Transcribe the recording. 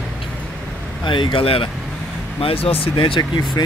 Aí, galera, mais um acidente aqui em frente.